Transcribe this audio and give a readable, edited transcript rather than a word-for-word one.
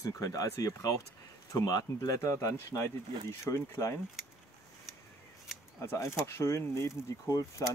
Könnt. Also ihr braucht Tomatenblätter, dann schneidet ihr die schön klein. Also einfach schön neben die Kohlpflanze.